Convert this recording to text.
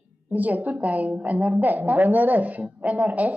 Gdzie? Tutaj w NRD, tak? W NRF-ie. W NRF.